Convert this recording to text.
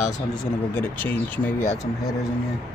So I'm just gonna go get it changed, maybe add some headers in here.